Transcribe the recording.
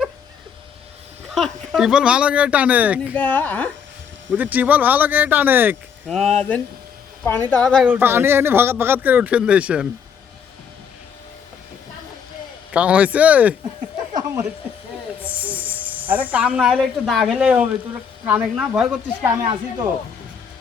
টিবল ভালো করে টানে। হ্যাঁ? বলছি টিবল ভালো করে টানে। হ্যাঁ, দেন পানি তাড়াতাড়ি উঠে। পানি এনে ভগাত ভগাত করে উঠেন দিয়েছেন। কাম হয়েছে? কাম হয়েছে। আরে কাম না হলে একটু দাগ হলেই হবে। তোর কানে না ভয় করছিস কি? আমি আসি তো।